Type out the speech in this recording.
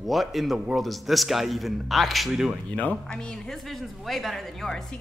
What in the world is this guy even actually doing, you know? I mean, his vision's way better than yours. He